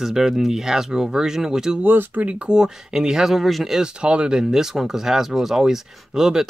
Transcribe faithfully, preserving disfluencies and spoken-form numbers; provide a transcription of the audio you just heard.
Is better than the Hasbro version, which was pretty cool. And the Hasbro version is taller than this one because Hasbro is always a little bit